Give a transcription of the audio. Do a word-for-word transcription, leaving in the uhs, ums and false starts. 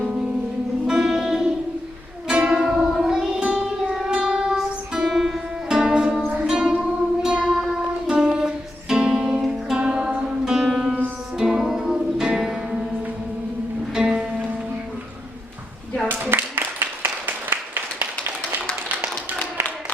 Ми. Дякую.